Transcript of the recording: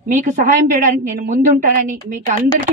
మీకు సహాయం చేయడానికి నేను ముందుంటానని మీకు అందరికీ.